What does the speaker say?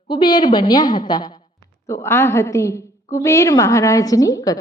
કુબેર બન્યા હતા. તો આ હતી કુબેર મહારાજની કથા.